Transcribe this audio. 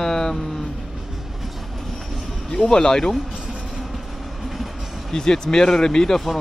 Die Oberleitung. Die ist jetzt mehrere Meter von